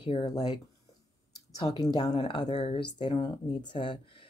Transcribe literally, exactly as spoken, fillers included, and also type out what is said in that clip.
Here like talking down on others. They don't need to.